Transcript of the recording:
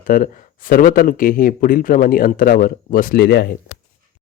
तर सर्व तालुके हे पुढीलप्रमाणे अंतरावर वसलेले आहेत.